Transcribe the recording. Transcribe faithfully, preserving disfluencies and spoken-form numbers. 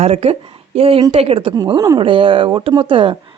இருக்குது. இதை இன்டேக் எடுத்துக்கும் போதும் நம்மளுடைய ஒட்டுமொத்த.